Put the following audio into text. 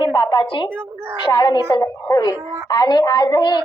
पापाची क्षाळनीत होईल. आणि आजही.